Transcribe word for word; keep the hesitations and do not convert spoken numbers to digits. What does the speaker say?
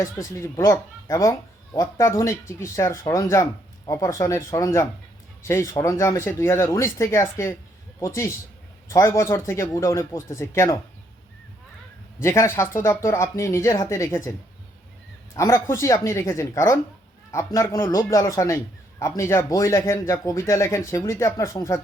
Speciality block এবং অত্যাধুনিক চিকিৎসার সরঞ্জাম, অপারেশনের সরঞ্জাম, সেই সরঞ্জাম এসে দুই হাজার উনিশ থেকে আজকে পঁচিশ, ছয় বছর থেকে গুডাউনে পৌঁছতেছে কেন? যেখানে স্বাস্থ্য দপ্তর আপনি নিজের হাতে রেখেছেন। আমরা খুশি আপনি রেখেছেন, কারণ আপনার কোনো লোভ লালসা নেই। আপনি যা বই লেখেন, যা কবিতা লেখেন, সেগুলিতে আপনার সংসার।